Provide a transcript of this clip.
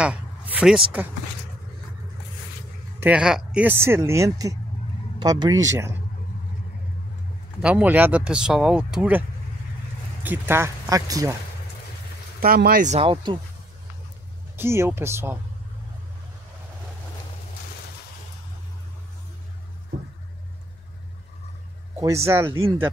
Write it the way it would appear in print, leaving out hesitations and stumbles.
Fresca, terra excelente para berinjela. Dá uma olhada, pessoal, a altura que tá aqui, ó. Tá mais alto que eu, pessoal. Coisa linda.